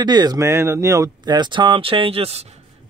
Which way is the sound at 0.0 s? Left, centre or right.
Right.